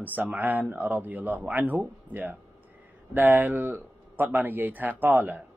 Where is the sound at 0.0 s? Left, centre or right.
Right.